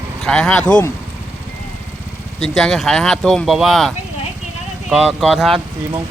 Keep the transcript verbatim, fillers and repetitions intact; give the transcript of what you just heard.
ขายห้าทุ่ม จริงจังก็ขายห้าทุ่มเพราะว่า ไม่เหลือให้กินแล้วนะสิ ก็ก็ทานสี่โมง。